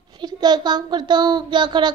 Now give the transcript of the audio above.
फिर क्या काम करता हूँ, क्या खड़ा।